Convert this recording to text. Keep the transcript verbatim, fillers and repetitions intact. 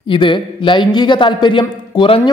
ഇത് ലൈംഗിക താൽപര്യം കുറഞ്ഞു.